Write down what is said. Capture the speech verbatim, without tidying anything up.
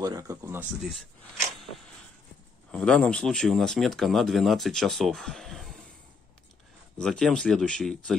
Говоря, как у нас здесь. В данном случае у нас метка на двенадцать часов. Затем следующий.